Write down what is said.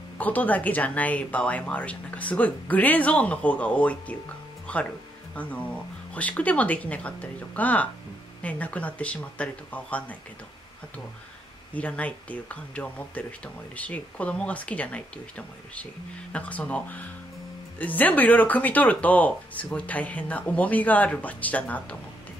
ことだけじゃない場合もあるじゃん。なんかすごいグレーゾーンの方が多いっていうか、わかる？欲しくてもできなかったりとか、ね、なくなってしまったりとかわかんないけど、あと、いらないっていう感情を持ってる人もいるし、子供が好きじゃないっていう人もいるし、なんかその全部いろいろ汲み取るとすごい大変な重みがあるバッジだなと思って。